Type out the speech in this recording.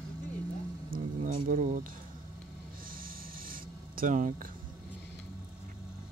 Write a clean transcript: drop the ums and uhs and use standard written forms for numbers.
Надо наоборот. Так.